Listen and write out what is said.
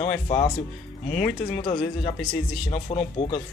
Não é fácil. Muitas e muitas vezes eu já pensei em desistir, não foram poucas.